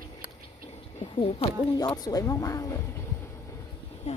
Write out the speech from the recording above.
โอ้โหผักบุ้งยอดสวยมากๆเลย